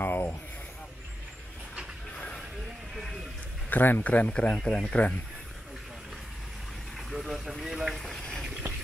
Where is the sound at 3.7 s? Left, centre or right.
Left.